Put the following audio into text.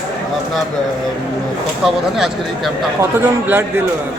আপনার তত্ত্বাবধানে আজকের এই ক্যাম্পটা। কতজন ব্লাড দিল?